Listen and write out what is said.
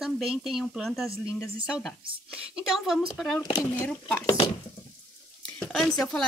também tenham plantas lindas e saudáveis. Então, vamos para o primeiro passo. Antes de eu falar